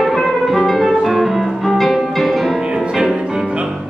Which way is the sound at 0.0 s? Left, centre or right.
Centre.